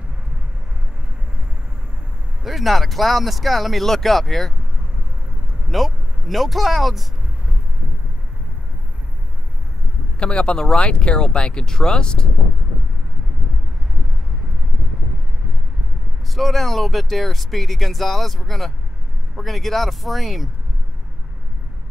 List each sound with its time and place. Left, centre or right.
2.4 s speech: centre
5.7 s speech: centre
10.1 s speech: left
16.3 s speech: centre